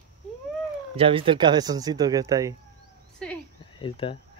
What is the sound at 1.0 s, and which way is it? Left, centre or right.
Speech, centre.